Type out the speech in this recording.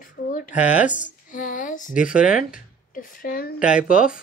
Food has different type of.